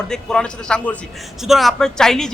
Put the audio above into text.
অর্ধেক কোরআনের সাথে সাংঘর্ষিক। সুতরাং আপনার চাইলেই।